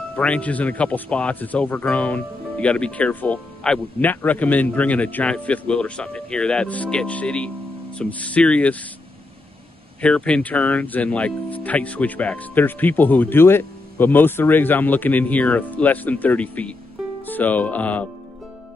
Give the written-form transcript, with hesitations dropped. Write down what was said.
Branches in a couple spots. It's overgrown. You got to be careful. I would not recommend bringing a giant fifth wheel or something in here. That's sketch city. Some serious hairpin turns and like tight switchbacks. There's people who do it, but most of the rigs I'm looking in here are less than 30 feet. So,